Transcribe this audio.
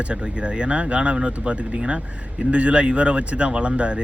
குற்றச்சாட்டு வைக்கிறார். ஏன்னா கானா வினோத் பார்த்துக்கிட்டிங்கன்னா இண்டிவிஜுவலாக இவரை வச்சு தான் வளர்ந்தார்.